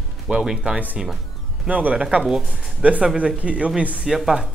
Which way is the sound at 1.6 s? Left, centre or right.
Right.